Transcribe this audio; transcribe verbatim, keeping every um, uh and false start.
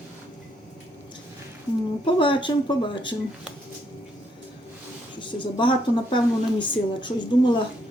Ну, побачимо, побачимо. Щось я забагато, напевно, намісила. Щось думала.